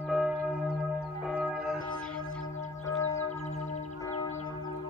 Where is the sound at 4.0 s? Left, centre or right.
Centre.